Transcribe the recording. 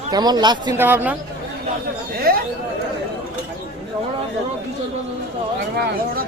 কেমন লাস্ট চিন্তা ভাবনা?